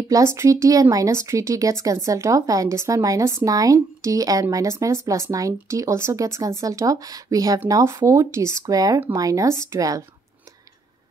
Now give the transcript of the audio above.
Plus 3t and minus 3t gets cancelled off, and this one minus 9t and minus minus plus 9t also gets cancelled off. We have now 4t square minus 12.